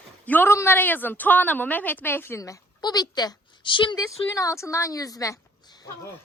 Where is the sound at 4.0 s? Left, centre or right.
Left.